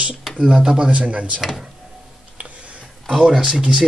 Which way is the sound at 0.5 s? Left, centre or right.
Centre.